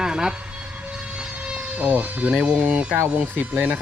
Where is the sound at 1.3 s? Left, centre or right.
Right.